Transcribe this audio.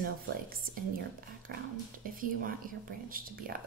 Snowflakes in your background if you want your branch to be out.